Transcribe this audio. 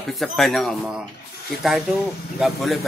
Bisa banyak ngomong. Kita itu nggak boleh.